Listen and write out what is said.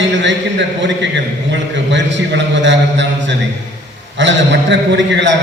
நீங்கள் வைக்கின்ற கோரிக்கைகள் உங்களுக்கு பயிற்சி வழங்குவதாக இருந்தாலும் சரி, அல்லது மற்ற கோரிக்கைகளாக.